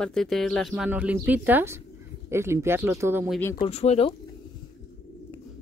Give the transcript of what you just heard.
Aparte de tener las manos limpitas, es limpiarlo todo muy bien con suero.